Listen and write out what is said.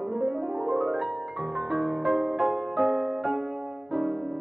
(no speech)